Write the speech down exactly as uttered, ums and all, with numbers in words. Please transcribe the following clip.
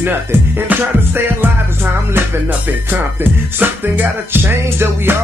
Nothing. And trying to stay alive is how I'm living up in Compton. Something gotta change that we all.